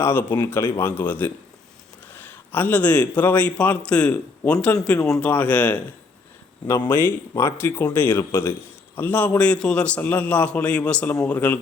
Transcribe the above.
பொருட்களை வாங்குவது, அல்லது பிறரை பார்த்து ஒன்றன் பின் ஒன்றாக நம்மை மாற்றிக்கொண்டே இருப்பது. அல்லாஹுடைய தூதர் ஸல்லல்லாஹு அலைஹி வஸல்லம் அவர்கள்.